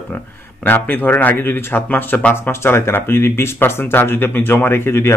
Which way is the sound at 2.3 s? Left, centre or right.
Left.